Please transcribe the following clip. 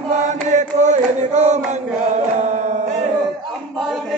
నీకు ఇదిగో మంగళం.